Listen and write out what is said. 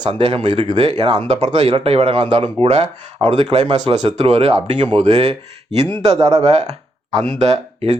சந்தேகம் இருக்குது. ஏன்னா அந்த படத்தில் இரட்டை வேடங்கள் இருந்தாலும் கூட அவர் வந்து கிளைமேக்ஸில் செத்துருவார். அப்படிங்கும்போது இந்த தடவை அந்த எஸ்.